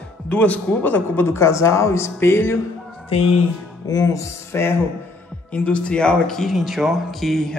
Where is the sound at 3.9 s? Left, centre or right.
Left.